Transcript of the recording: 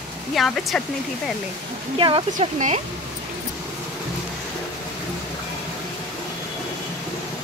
यहाँ पे छत नहीं थी पहले। क्या हुआ, कुछ रखना है?